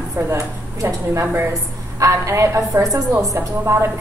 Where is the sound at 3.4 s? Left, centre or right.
Right.